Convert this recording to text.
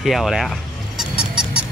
ที่ยวแล้ว